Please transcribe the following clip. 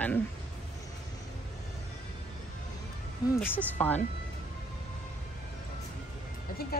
This is fun. I think.